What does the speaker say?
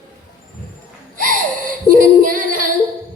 Yun nga lang.